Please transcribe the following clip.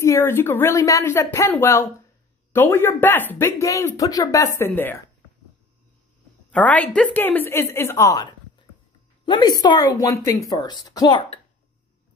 Years, you can really manage that pen well. Go with your best. Big games, put your best in there. All right? This game is odd. Let me start with one thing first. Clark.